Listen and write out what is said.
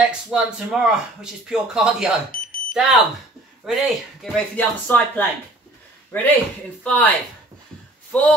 Next one tomorrow, which is pure cardio. Down. Ready? Get ready for the other side plank. Ready? In 5, 4.